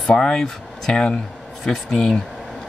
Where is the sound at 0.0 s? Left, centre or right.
Centre.